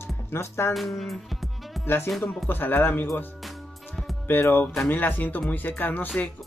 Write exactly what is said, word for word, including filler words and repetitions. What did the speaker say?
No están... La siento un poco salada, amigos. Pero también la siento muy seca. No sé.